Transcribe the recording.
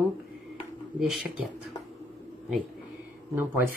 Deixa quieto. Aí, não pode.